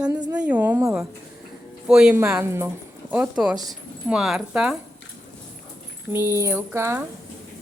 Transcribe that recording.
Не знайомила поіменно. Отож, Марта, Мілка.